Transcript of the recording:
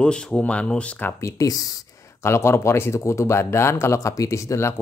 Humanus capitis. Kalau corporis itu kutu badan, kalau capitis itu adalah